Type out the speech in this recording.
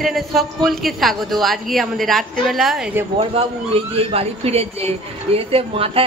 সকলকে স্বাগত। আজকে আমাদের রাত্রেবেলা এই যে বরবাবু এই যে এই বাড়ি ফিরেছে, এসে মাথায়।